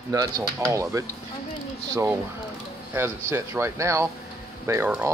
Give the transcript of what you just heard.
Nuts on all of it. So as it sits right now, they are